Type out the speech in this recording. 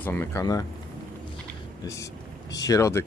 Zamykane. Jest środek.